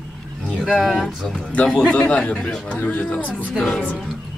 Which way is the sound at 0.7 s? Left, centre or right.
Centre.